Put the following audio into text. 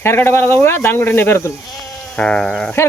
খেরকাটা বাড়া যাবো, ধান কাটে নিয়ে বেরো তুলবো। হ্যাঁ।